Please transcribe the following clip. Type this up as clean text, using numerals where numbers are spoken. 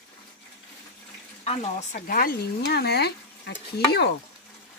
A nossa galinha, né? Aqui, ó.